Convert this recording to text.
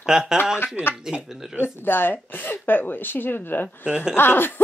She didn't leave in the dressing. No, but she should have done.